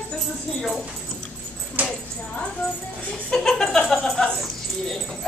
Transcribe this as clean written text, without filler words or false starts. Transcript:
This is heel. Good job, Wilson. Cheating.